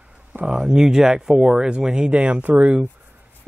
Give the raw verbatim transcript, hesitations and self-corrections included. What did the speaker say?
Uh, New Jack four is when he damn threw.